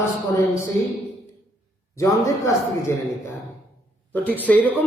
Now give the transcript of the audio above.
করেন সেই জনদের কাছ থেকে জেনে নিতে হবে। তো ঠিক সেই রকম।